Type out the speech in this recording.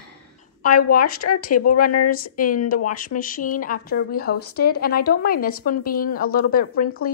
I washed our table runners in the wash machine after we hosted, and I don't mind this one being a little bit wrinkly.